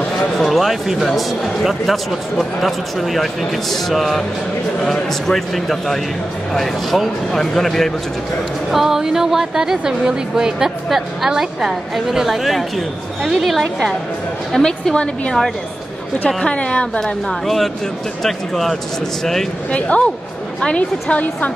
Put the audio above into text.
For live events. That's what really I think it's a great thing that I hope I'm going to be able to do. Oh, you know what? That is a really great. I like that. I really like that. Thank you. I really like that. It makes me want to be an artist, which I kind of am, but I'm not. Well, a technical artist, let's say. Okay. Oh, I need to tell you something.